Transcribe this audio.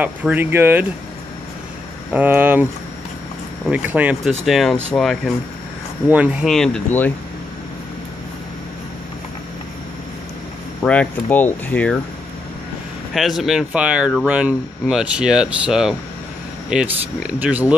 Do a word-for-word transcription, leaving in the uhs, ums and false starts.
Pretty good. Um, let me clamp this down so I can one-handedly rack the bolt here. Hasn't been fired or run much yet, so it's there's a little.